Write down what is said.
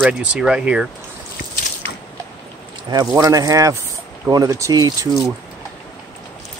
Red you see right here. I have 1.5 going to the T to